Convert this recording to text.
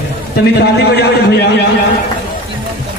तनी ताली बजा के भैया।